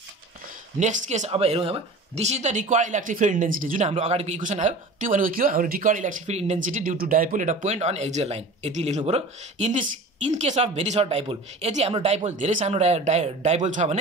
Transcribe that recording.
Next case अब हेरौँ। अब this is the required electric field intensity. जुन हाम्रो अगाडिको इक्वेसन आयो, त्यो भनेको के हो? हाम्रो required electric field intensity due to dipole at a point on axial line, यति लेख्नु पऱ्यो। In case of very short dipole, यदि हाम्रो डाइपोल धेरै सानो डाइपोल छ भने।